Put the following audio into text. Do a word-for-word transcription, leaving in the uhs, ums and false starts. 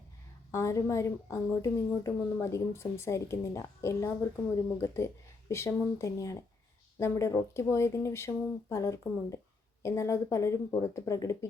ആരുമാരും അങ്ങോട്ടും ഇങ്ങോട്ടുമൊന്നും അധികം സംസാരിക്കുന്നില്ല. എല്ലാവർക്കും ഒരു മുഖത്ത് വിഷമം തന്നെയാണ്. നമ്മുടെ റോക്കി പോയതിന്റെ വിഷമവും പലർക്കുമുണ്ട്. എന്നാൽ അത് പലരും പുറത്ത് പ്രകടിപ്പിക്കുന്നില്ല.